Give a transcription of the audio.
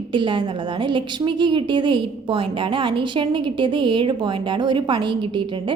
കിട്ടില്ല എന്നുള്ളതാണ്. ലക്ഷ്മിക്ക് കിട്ടിയത് 8 പോയിന്റാണ്. അനീഷേട്ടന് കിട്ടിയത് 7 പോയിന്റാണ്. ഒരു പണിയും കിട്ടിയിട്ടുണ്ട്.